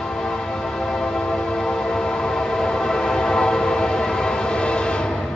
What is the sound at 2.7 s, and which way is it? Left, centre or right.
Train, centre.